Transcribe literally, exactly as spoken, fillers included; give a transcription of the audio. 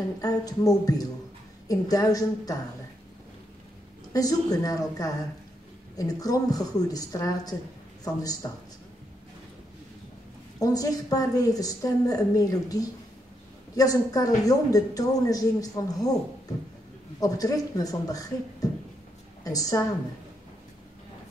En uit mobiel, in duizend talen. En zoeken naar elkaar in de kromgegroeide straten van de stad. Onzichtbaar weven stemmen een melodie die als een carillon de tonen zingt van hoop, op het ritme van begrip en samen.